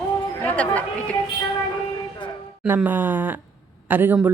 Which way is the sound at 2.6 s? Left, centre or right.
Right.